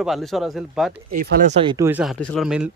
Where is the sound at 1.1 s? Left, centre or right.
Right.